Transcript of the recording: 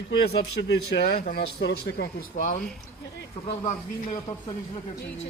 Dziękuję za przybycie na nasz coroczny konkurs palm. Co prawda w innej otoczce niż zwykle, czyli